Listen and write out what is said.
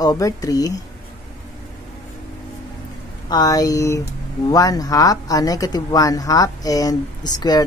Over 3 ay 1 half, negative 1 half and square.